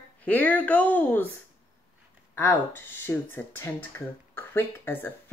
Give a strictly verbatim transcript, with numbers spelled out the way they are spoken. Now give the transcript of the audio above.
Here goes! Out shoots a tentacle quick as a.